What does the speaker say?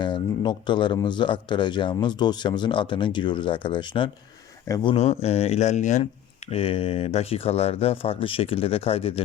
Noktalarımızı aktaracağımız dosyamızın adını giriyoruz arkadaşlar. Bunu ilerleyen dakikalarda farklı şekilde de kaydedelim.